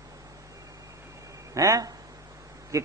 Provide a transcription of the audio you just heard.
हैं? कि।